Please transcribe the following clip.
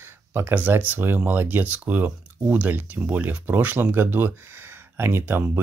Показать свою молодецкую удаль, тем более в прошлом году они там были.